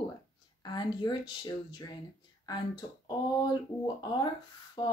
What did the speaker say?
and your children, and to all who are far.